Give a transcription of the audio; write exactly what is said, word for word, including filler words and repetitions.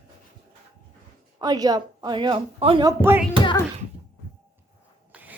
Acap, acap, acap, acap.